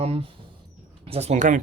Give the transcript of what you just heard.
Zasłonkami.